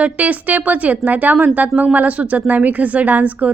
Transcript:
ते स्टेपच येत नाही. त्या म्हणतात मग मला सुचत नाही, मी कसं डान्स करू.